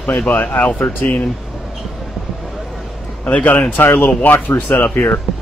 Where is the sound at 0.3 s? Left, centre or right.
Left.